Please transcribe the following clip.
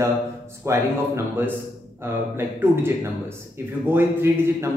The squaring of numbers, like 2-digit numbers. If you go in 3-digit numbers,